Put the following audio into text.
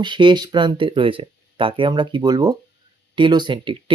শেষ প্রান্তে রয়েছে, তাকে আমরা কি বলবো? টেলোসেন্ট্রিক।